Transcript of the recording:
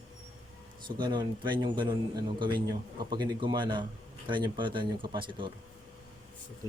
So ganun, try nyo ganun, ano, gawin nyo. Kapag hindi gumana, try nyo palitan yung capacitor. Ito.